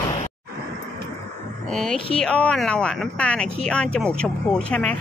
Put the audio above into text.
เอ้ยขี้อ้อนเราอะน้ำตาลอะขี้อ้อนจมูกชมพูใช่ไหม